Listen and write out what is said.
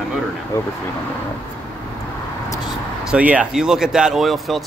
Motor now. Over 300, right? So yeah, if you look at that oil filter.